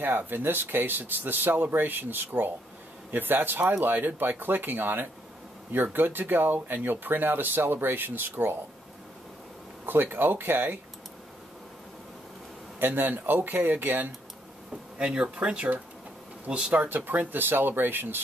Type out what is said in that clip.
Have. In this case, it's the celebration scroll. If that's highlighted by clicking on it, you're good to go and you'll print out a celebration scroll. Click OK, and then OK again, and your printer will start to print the celebration.